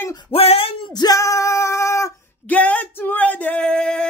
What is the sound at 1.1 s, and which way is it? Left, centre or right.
Singing, left.